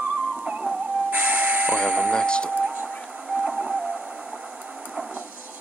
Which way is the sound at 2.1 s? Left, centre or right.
Centre.